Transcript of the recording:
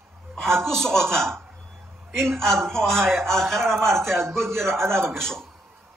Waxaad ku socotaa in aad muxuu ahaaye aakharana maaragtay aad god yaroo cadaaba gasho.